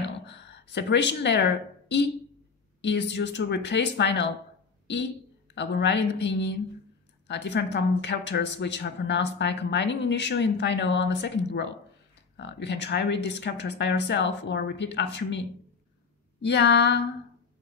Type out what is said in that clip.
Separation letter E is used to replace final E when writing the pinyin, different from characters which are pronounced by combining initial and final on the second row. You can try read these characters by yourself or repeat after me. Ya.